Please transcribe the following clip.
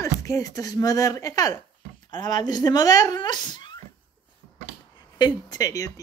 Es que esto es moderno. Claro, ahora va desde modernos. En serio, tío.